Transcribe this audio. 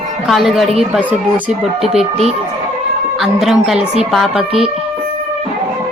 కాళ్ళు కడిగి పసుపు పూసి బొట్టు పెట్టి అందరం కలిసి పాపకి.